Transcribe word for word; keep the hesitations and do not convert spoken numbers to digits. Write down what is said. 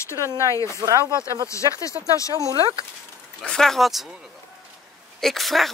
Luisteren naar je vrouw wat en wat ze zegt, is dat nou zo moeilijk? Ik vraag wat. Ik vraag.